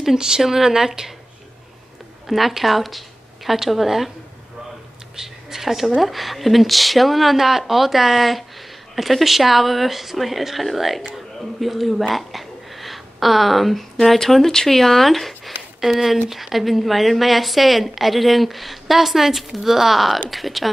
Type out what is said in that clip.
Been chilling on that couch over there. Couch over there. I've been chilling on that all day. I took a shower, so my hair's kind of like really wet. Then I turned the tree on, and then I've been writing my essay and editing last night's vlog, which